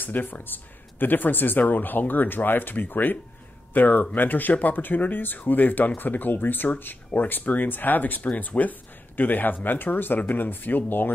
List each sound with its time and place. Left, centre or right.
0.0 s speech: left